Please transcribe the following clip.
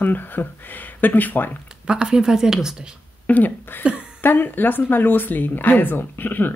Würde mich freuen. War auf jeden Fall sehr lustig. Ja. Dann lass uns mal loslegen. Also,